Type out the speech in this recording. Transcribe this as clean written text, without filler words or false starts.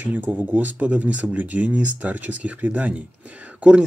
Учеников Господа в несоблюдении старческих преданий. Корни.